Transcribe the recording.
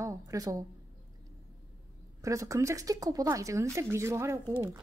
그래서 금색 스티커보다 이제 은색 위주로 하려고.